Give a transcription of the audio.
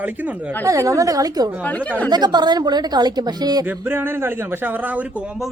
കളിക്കുന്നുണ്ട് കേട്ടോ. അതെ, നന്നായിട്ട് കളിക്കുള്ളൂ. എന്തൊക്കെ പറഞ്ഞാലും പുള്ളിയായിട്ട് കളിക്കും. പക്ഷേ ഗബ്രി ആണേലും കളിക്കണം. പക്ഷെ അവരുടെ ആ ഒരു കോമ്പോ.